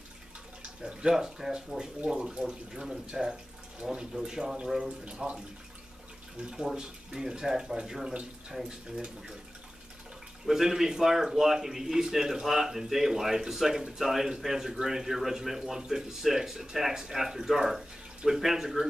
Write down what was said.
At dusk, Task Force Orr reports the German attack along the Doshan Road in Hotton, reports being attacked by German tanks and infantry. With enemy fire blocking the east end of Hotton in daylight, the 2nd Battalion of the Panzer Grenadier Regiment 156 attacks after dark, with Panzer Group